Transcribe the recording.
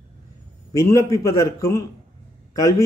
விண்ணப்பிப்பதற்கும் கல்வி.